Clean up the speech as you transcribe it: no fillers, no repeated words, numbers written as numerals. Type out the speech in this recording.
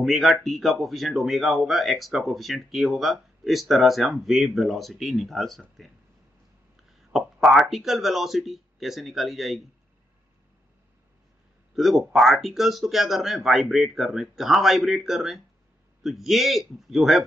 Omega T का coefficient omega होगा, x का कोफिशिएंट के होगा। तो इस तरह से हम वेव वेलोसिटी निकाल सकते हैं। अब पार्टिकल वेलोसिटी कैसे निकाली जाएगी? तो देखो पार्टिकल्स तो क्या कर रहे हैं, वाइब्रेट कर रहे हैं। कहां वाइब्रेट कर रहे हैं? तो ये जो है।